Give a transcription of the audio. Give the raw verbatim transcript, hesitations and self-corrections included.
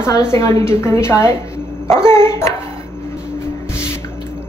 I saw this thing on YouTube. Can we try it? Okay.